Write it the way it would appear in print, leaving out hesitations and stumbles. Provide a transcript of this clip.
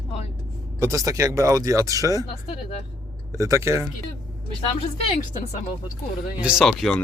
Oj, Bo to jest takie jakby Audi A3. Na sterydach. Takie Myślałam, że zwiększy ten samochód, kurde, nie. Wysoki on.